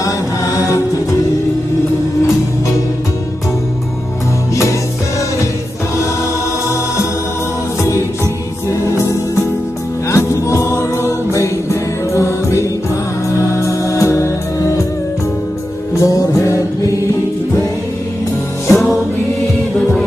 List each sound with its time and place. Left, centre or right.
0.0 s music: left
8.6 s music: left
15.9 s music: left
18.7 s music: centre